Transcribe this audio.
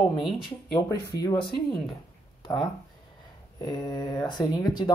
Pessoalmente, eu prefiro a seringa, tá? A seringa te dá